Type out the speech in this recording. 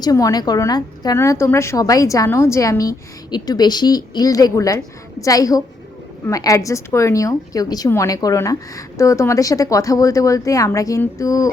কিছু মনে করো না, কেননা তোমরা সবাই জানো যে আমি একটু বেশি ইররেগুলার। যাই হোক, অ্যাডজাস্ট করে নিও, কেউ কিছু মনে করো না। তো তোমাদের সাথে কথা বলতে বলতে আমরা কিন্তু